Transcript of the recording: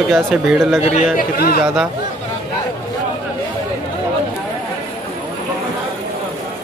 कैसे भीड़ लग रही है, कितनी ज़्यादा।